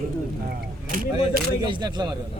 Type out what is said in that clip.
ఎందుకు వేసినట్ల మరి?